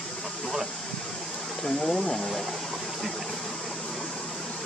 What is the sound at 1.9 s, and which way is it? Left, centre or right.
Speech, left.